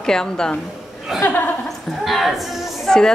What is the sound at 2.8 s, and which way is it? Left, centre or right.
Speech, centre.